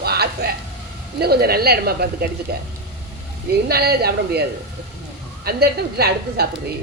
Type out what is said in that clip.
ஆசை. இன்னும் கொஞ்சம் நல்ல இடமா பார்த்து கடிச்சுக்க. என்னால சாப்பிட முடியாது. அந்த இடத்த விட்டுட்டு அடுத்து சாப்பிட்றீ.